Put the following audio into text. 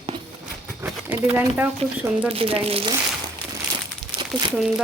এই ডিজাইনটাও খুব সুন্দর ডিজাইন, এই যে খুব সুন্দর।